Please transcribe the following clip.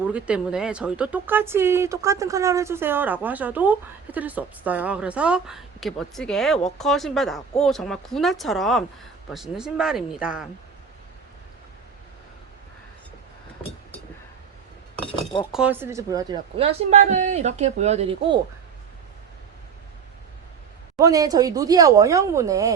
모르기 때문에 저희도 똑같이 똑같은 컬러로 해주세요 라고 하셔도 해드릴 수 없어요. 그래서 이렇게 멋지게 워커 신발 나왔고 정말 군화처럼 멋있는 신발입니다. 워커 시리즈 보여드렸고요. 신발은 이렇게 보여드리고 이번에 저희 누디아 원형문에